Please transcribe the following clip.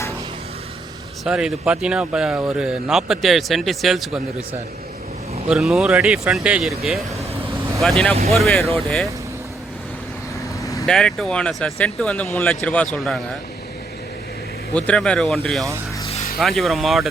Sir, இது பார்த்தீங்கன்னா இப்போ ஒரு 47 சென்ட்டு சேல்ஸுக்கு வந்துருக்கு சார். ஒரு 100 அடி ஃப்ரண்டேஜ் இருக்குது. பார்த்தீங்கன்னா 4 way road, direct owner sir. Cent வந்து 3 லட்ச ரூபா சொல்கிறாங்க. உத்திரமேரூர் ஒன்றியம், காஞ்சிபுரம் மாவட்டத்தில்.